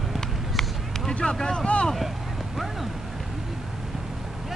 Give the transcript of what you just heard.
Good job, guys. Oh! Burn 'em.